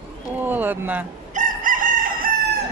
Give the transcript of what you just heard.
Холодно.